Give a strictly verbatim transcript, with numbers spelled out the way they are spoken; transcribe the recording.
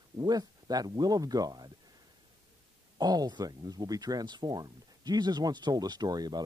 With that will of God, all things will be transformed. Jesus once told a story about